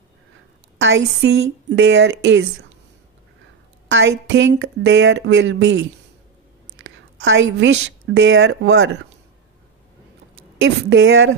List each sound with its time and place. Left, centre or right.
0.7 s speech: right
3.9 s a woman's voice: right
10.6 s speech: right